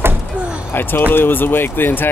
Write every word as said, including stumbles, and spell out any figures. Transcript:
I totally was awake the entire